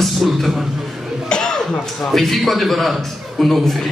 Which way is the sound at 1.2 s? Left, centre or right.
Centre.